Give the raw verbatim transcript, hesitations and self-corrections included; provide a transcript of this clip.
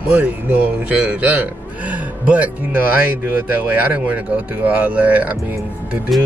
Money, you know what I'm saying? But, you know, I ain't do it that way. I didn't want to go through all that. I mean, the dude.